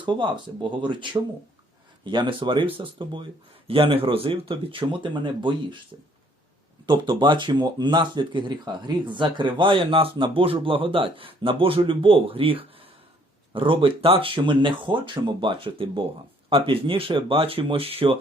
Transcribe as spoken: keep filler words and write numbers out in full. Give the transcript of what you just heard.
Сховався, бо говорить, чому? Я не сварився з тобою, я не грозив тобі, чому ти мене боїшся? Тобто бачимо наслідки гріха. Гріх закриває нас на Божу благодать, на Божу любов. Гріх робить так, що ми не хочемо бачити Бога. А пізніше бачимо, що